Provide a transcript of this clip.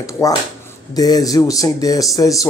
3, dèyè 05, dèyè 16.